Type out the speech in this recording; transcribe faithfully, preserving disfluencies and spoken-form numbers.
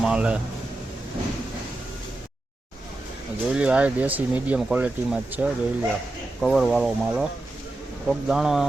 માલ હે. જોઈ લ્યો, આ દેશી મીડિયમ ક્વોલિટીમાં જ છે. જોઈ લ્યો, કવરવાળો માલ હો. કોક દાણો.